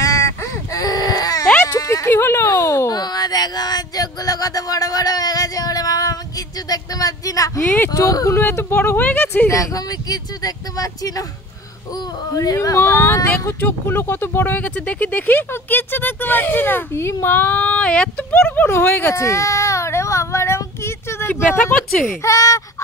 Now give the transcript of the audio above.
এই চুপকি, কি হলো? দেখো আমার চোখগুলো কত বড় বড় হয়ে গেছে। ওরে বাবা, আমি কিচ্ছু দেখতে পাচ্ছি না। এ চোখগুলো এত বড় হয়ে গেছে, দেখো আমি কিচ্ছু দেখতে পাচ্ছি না। ওরে মা, দেখো চোখগুলো কত বড় হয়ে গেছে। দেখি দেখি, কিচ্ছু দেখতে পাচ্ছি না। ই মা, এত বড় বড় হয়ে গেছে। ওরে বাবা রে, আমি কিচ্ছু কি ব্যথা করছে? হ্যাঁ।